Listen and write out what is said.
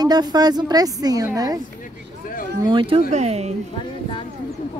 Ainda faz um precinho, né? Muito bem. Variedade, tudo com.